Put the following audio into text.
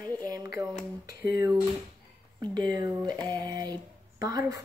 I am going to do a bottle.